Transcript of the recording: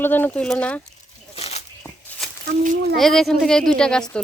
যেন তুইলো না। এই যে এখান থেকে এই দুইটা গাছ।